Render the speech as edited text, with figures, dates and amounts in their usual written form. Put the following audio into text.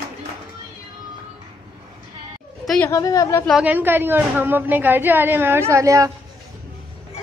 तो यहाँ पे मैं अपना व्लॉग एंड कर रही हूँ और हम अपने घर जा रहे हैं, मैं और सालिया।